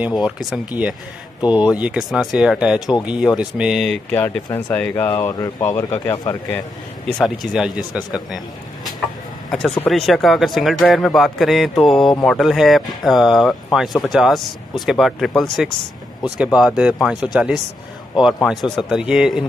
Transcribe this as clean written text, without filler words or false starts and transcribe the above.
वो और किस्म की है, तो ये किस तरह से अटैच होगी और इसमें क्या डिफरेंस आएगा और पावर का क्या फ़र्क है, ये सारी चीज़ें आज डिस्कस करते हैं। अच्छा, सुपर एशिया का अगर सिंगल ड्रायर में बात करें तो मॉडल है 550, उसके बाद 666, उसके बाद 540 और 570। ये इन।